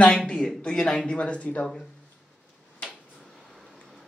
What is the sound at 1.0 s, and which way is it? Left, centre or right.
Speech, left.